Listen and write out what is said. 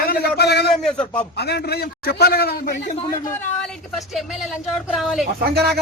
చెప్పాలి కదా. ఏం చేస్తారు పాపం? అదే అంటున్నా, ఏం చెప్పాలి కదా మరి, ఇంకెందుకు? రావాలి ఫస్ట్ ఎమ్మెల్యే లంచ్ రావాలి. సంకనాక.